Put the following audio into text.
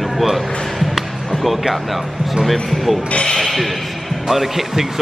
Of work. I've got a gap now, so I'm in for Paul. Let's do this. I'm going to kick things